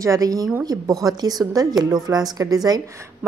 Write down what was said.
जा रही हूँ ये बहुत ही सुंदर येलो फ्लावर्स का डिज़ाइन।